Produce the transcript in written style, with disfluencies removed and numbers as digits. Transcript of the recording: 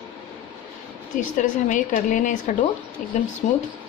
तो इस तरह से हमें ये कर लेना है इसका डो एकदम स्मूथ।